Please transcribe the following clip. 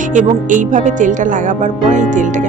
এবং এইভাবে তেলটা লাগাবার পর এই তেলটাকে।